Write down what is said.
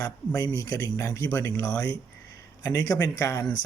ครับไม่มีกระดิ่งดังที่เบอร์ 100 อันนี้ก็เป็นการ